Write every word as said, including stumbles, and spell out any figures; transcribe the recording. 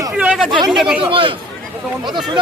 হয়ে গেছে বিজেপি।